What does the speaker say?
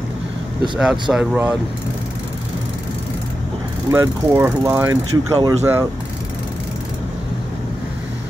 This outside rod, lead core line, two colors out.